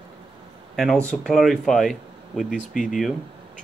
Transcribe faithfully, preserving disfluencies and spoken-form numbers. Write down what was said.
And also clarify with this video.